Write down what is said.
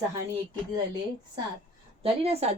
6 आणि 1 किती झाले? 7. झाली ना 7?